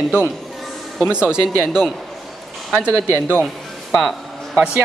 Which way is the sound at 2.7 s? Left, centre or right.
Right.